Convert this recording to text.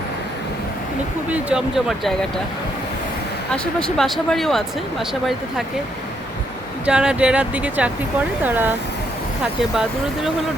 মানে খুবই জমজমাট জায়গাটা। আশেপাশে বাসাবাড়িও আছে, বাসাবাড়িতে থাকে যারা ডেরার দিকে চাকরি করে তারা থাকে, বা দূরে দূরে হলেও।